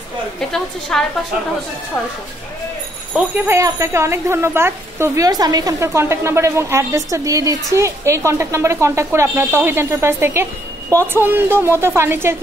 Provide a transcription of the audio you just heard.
এটা হচ্ছে 550, ওটা হচ্ছে 600। ওকে ভাইয়া, আপনাকে অনেক ধন্যবাদ। তো ভিউয়ার্স, আমি এখানকার কন্ট্যাক্ট নাম্বার এবং অ্যাড্রেসটা দিয়ে দিচ্ছি। এই কন্ট্যাক্ট নাম্বারে কন্ট্যাক্ট করে আপনারা তৌহিদ এন্টারপ্রাইজ থেকে পছন্দ মতো ফার্নিচার।